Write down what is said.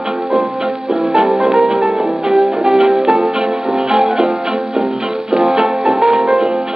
(no speech)